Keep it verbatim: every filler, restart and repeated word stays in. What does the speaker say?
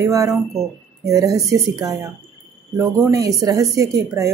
परिवारों को यह रहस्य सिखाया। लोगों ने इस रहस्य के प्रयोग।